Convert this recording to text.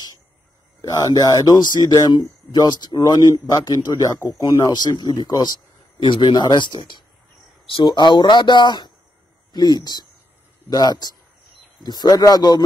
And I don't see them just running back into their cocoon now simply because he's been arrested. So I would rather plead that the federal government.